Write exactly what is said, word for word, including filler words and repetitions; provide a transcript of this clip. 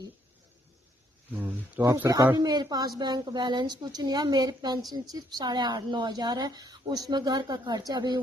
हम्म, तो आप सरकार क्योंकि अभी मेरे पास बैंक बैलेंस कुछ नहीं है, मेरी पेंशन सिर्फ साढ़े आठ नौ हजार है, उसमें घर का खर्चा भी।